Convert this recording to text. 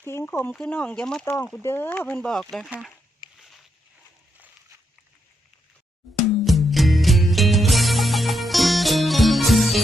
คิงขมคือน้องอย่ามาต้องกูเด้อเพิ่นบอกนะคะ